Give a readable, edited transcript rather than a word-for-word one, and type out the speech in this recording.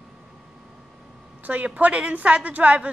So you put it inside the driver's